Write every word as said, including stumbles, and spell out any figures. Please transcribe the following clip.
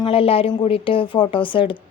ഞങ്ങളെല്ലാവരും കൂടിയിട്ട് ഫോട്ടോസ് എടുത്തു.